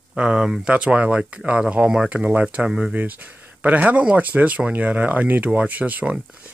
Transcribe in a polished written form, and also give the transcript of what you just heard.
That's why I like the Hallmark and the Lifetime movies. But I haven't watched this one yet. I need to watch this one.